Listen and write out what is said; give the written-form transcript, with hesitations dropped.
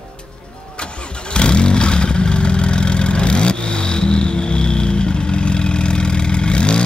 (no speech)